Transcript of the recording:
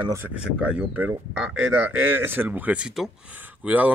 No sé qué se cayó, pero... Ah, es el bujecito. Cuidado.